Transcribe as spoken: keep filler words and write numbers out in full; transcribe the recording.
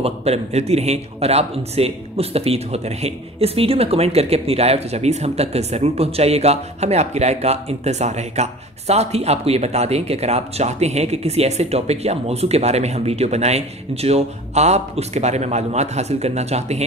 वक्त पर मिलती रहें और आप उनसे मुस्तफ़ीद होते रहें। इस वीडियो में कमेंट करके अपनी राय और तजावीज़ हम तक ज़रूर पहुंचाइएगा, हमें आपकी राय का इंतज़ार रहेगा। साथ ही आपको ये बता दें कि अगर आप चाहते हैं कि किसी ऐसे टॉपिक या मौजू के बारे में हम वीडियो बनाएं जो आप उसके बारे में मालूमात हासिल करना चाहते हैं।